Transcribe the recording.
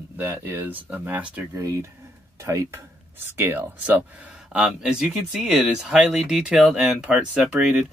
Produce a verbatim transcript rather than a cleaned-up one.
That is a master grade type scale. So um, as you can see, it is highly detailed and part separated.